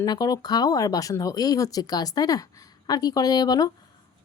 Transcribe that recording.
রান্না করো, খাও আর বাসন ধোও, এই হচ্ছে কাজ, তাই না? আর কি করা যাবে বলো?